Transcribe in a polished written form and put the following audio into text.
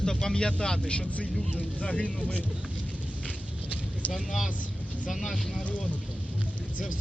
Пам'ятати, що ці люди загинули за нас, за наш народ. Це все.